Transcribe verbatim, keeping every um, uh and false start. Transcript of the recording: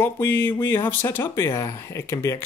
What we, we have set up here, it can be